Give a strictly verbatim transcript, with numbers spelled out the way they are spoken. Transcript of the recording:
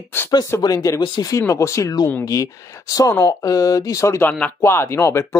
Spesso e volentieri questi film così lunghi sono eh, di solito annacquati, no? Per